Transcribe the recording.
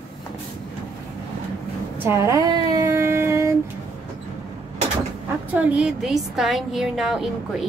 Charan! Actually, this time here now in Kuwait,